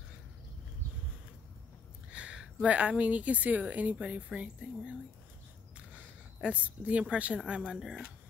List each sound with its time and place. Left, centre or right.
2.1 s speech: centre
5.9 s a woman's voice: right